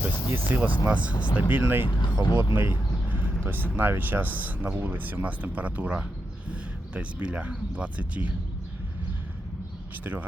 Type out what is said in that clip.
Тобто і силос у нас стабільний, холодний. Тобто навіть зараз на вулиці у нас температура десь біля 24.